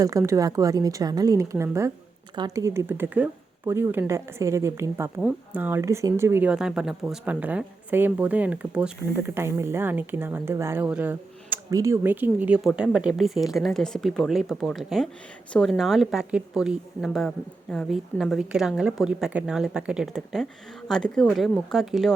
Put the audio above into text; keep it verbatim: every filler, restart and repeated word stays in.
Welcome to Aquarini channel. இன்றைக்கி நம்ம கார்த்திகை தீபத்துக்கு பொரி உருண்டை செய்கிறது எப்படின்னு பார்ப்போம். நான் ஆல்ரெடி செஞ்ச வீடியோ தான் இப்போ நான் போஸ்ட் பண்ணுறேன். செய்யும்போது எனக்கு போஸ்ட் பண்ணுறதுக்கு டைம் இல்லை. அன்றைக்கி நான் வந்து வேறு ஒரு video making video போட்டேன். பட் எப்படி செய்கிறதுன்னு ரெசிபி போடல, இப்போ போட்டிருக்கேன். ஸோ ஒரு நாலு பேக்கெட் பொரி நம்ம வீட் நம்ம விற்கிறாங்கல்ல பொரி பேக்கெட் நாலு பேக்கெட் எடுத்துக்கிட்டேன். அதுக்கு ஒரு முக்கால் கிலோ.